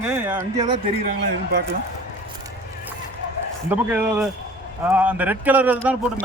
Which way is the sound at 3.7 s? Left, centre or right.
Centre.